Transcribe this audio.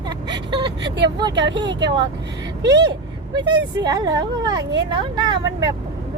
เดี๋ยวพูดกับพี่แกบอกพี่ไม่ใช่เสือเหรอก็ว่าอย่างนี้เนาะหน้ามันแบบ